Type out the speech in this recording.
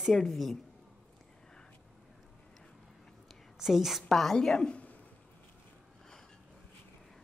Servir. Você espalha.